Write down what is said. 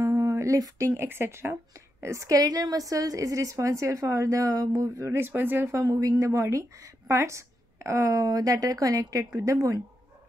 Lifting, etc. Skeletal muscles is responsible for moving the body parts that are connected to the bone.